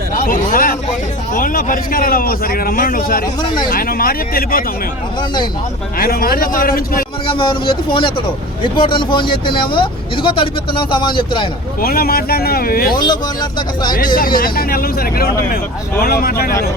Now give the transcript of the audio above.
ఫోన్లో పరిష్కారాలు అవ్వవు సార్. ఇక్కడ రమ్మనండి ఒకసారి. ఆయన మాట చెప్తే వెళ్ళిపోతాం మేము. రమ్మనండి ఆయన్ని. ఆయన మాట చెప్తే విరమించుకోవాలి. రమ్మనగా మేము చెప్తే ఫోన్ ఎత్తడు. రిపోర్టర్ అని ఫోన్ చేస్తేనేమో ఇదిగో తడిపిస్తున్నాం సమాధానం చెప్తున్నారు ఆయన. ఫోన్లో మాట్లాడినా ఫోన్లో మాట్లాడతాక అసలు ఆయన ఏమీ లేదండి. మాట్లాడిన వెళ్ళాం సార్, ఇక్కడే ఉంటాం మేము. ఫోన్లో మాట్లాడిన.